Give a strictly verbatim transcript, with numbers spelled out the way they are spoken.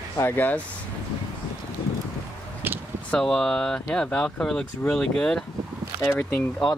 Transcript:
Alright guys. So uh, yeah, valve cover looks really good. Everything, all